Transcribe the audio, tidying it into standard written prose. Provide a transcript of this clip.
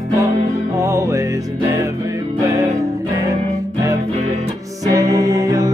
Always and everywhere and every say.